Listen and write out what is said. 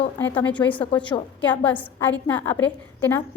અને તમે જોઈ શકો છો કે આ બસ આ રીતના આપણે તેના.